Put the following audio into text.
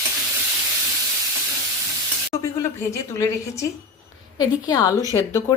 কপিগুলো ভেজে তুলে রেখেছি। এদিকে আলু সেদ্ধ করে।